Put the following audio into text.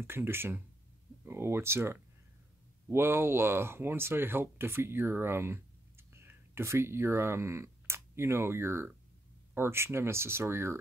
Condition. What's that? Well, once I help defeat your, you know, your archnemesis or your